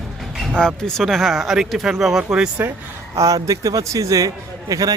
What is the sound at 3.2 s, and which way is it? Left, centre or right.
Speech, right.